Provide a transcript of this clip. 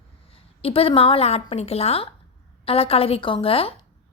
இப்போ இது மாவில் ஆட் பண்ணிக்கலாம். நல்லா கலரிக்கோங்க.